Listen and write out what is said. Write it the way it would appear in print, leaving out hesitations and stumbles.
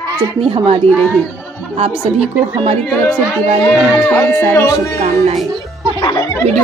जितनी हमारी रही। आप सभी को हमारी तरफ से दिवाली की ढेर सारी शुभकामनाएं। वीडियो।